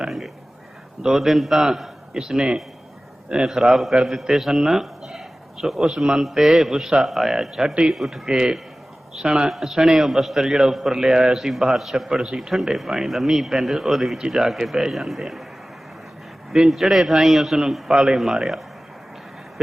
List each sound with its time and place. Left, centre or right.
1.0 s a man's voice: centre
8.3 s a man's voice: centre
9.5 s a man's voice: centre
16.5 s a man's voice: centre